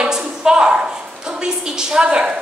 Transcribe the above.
Too far. Police each other.